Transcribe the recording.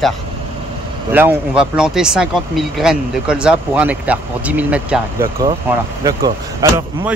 Là, on va planter 50 000 graines de colza pour un hectare, pour 10 000 mètres carrés. D'accord. Voilà. D'accord. Alors, moi,